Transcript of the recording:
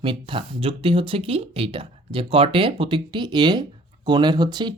মিথ্যা। যুক্তি হচ্ছে কি এইটা, যে কটের প্রত্যেকটি এ কোণের হচ্ছে।